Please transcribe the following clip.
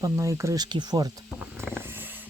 Клапанної кришки Ford.